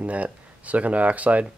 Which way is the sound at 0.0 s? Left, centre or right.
Right.